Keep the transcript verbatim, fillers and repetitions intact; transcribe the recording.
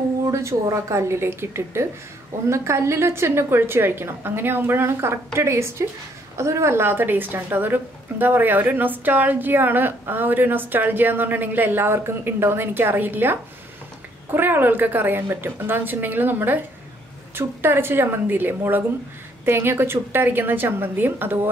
ചൂട് ചോറ് ആ കല്ലിലേക്ക് ഇട്ടിട്ട് ഒന്ന് കല്ലിൽ വെച്ച് തന്നെ കുഴച്ച് കഴിക്കണം. അങ്ങനെ ആകുമ്പോഴാണ് കറക്റ്റ് ടേസ്റ്റ്. അതൊരു വല്ലാത്ത ടേസ്റ്റാണ് കേട്ടോ. അതൊരു എന്താ പറയുക, ഒരു നൊസ്റ്റാൾജിയാണ്. ആ ഒരു നൊസ്റ്റാൾജിയ എന്ന് പറഞ്ഞിട്ടുണ്ടെങ്കിൽ എല്ലാവർക്കും ഉണ്ടോയെന്ന് എനിക്കറിയില്ല, കുറേ ആളുകൾക്കൊക്കെ അറിയാൻ പറ്റും. എന്താണെന്ന് വെച്ചിട്ടുണ്ടെങ്കിൽ നമ്മുടെ ചുട്ടരച്ച ചമ്മന്തിയില്ലേ, മുളകും തേങ്ങയൊക്കെ ചുട്ടരയ്ക്കുന്ന ചമ്മന്തിയും അതുപോലെ.